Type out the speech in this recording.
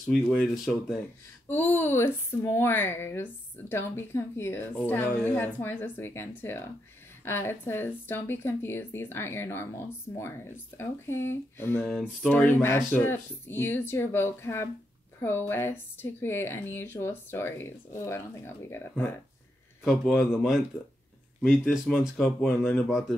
Sweet way to show thanks. Ooh, s'mores. Don't be confused. Oh, hell yeah. We had s'mores this weekend too. It says, don't be confused. These aren't your normal s'mores. Okay. And then story mashups. Use your vocab prowess to create unusual stories. Oh, I don't think I'll be good at that. Couple of the month. Meet this month's couple and learn about their